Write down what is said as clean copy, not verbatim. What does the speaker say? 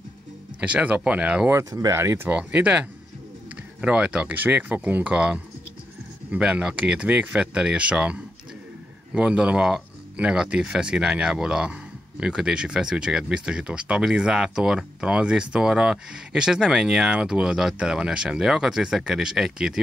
És ez a panel volt beállítva ide, rajta a kis végfokunkkal, benne a két végfettel és a gondolom a negatív fesz irányából a működési feszültséget biztosító stabilizátor, tranzisztorral, és ez nem ennyi ám, a túloldalt tele van SMD alkatrészekkel, és egy-két.